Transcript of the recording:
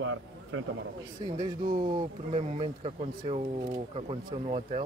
Frente ao Marrocos. Sim, desde o primeiro momento que aconteceu no hotel.